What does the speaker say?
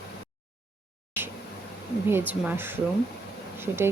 Veg mushroom, সেটাই।